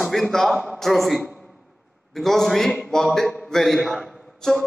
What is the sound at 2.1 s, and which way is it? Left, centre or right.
A man's voice, centre.